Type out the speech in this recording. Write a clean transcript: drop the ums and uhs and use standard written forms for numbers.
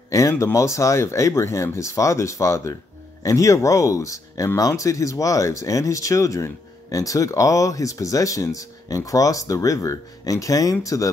and the Most High of Abraham his father's father. And he arose and mounted his wives and his children, and took all his possessions, and crossed the river, and came to the